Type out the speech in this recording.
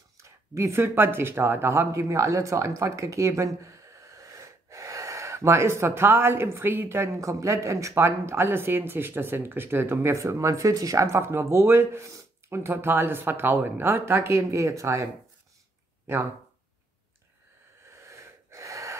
Wie fühlt man sich da? Da haben die mir alle zur Antwort gegeben, man ist total im Frieden, komplett entspannt, alle Sehnsüchte sind gestillt und man fühlt sich einfach nur wohl und totales Vertrauen. Ne? Da gehen wir jetzt rein. Ja.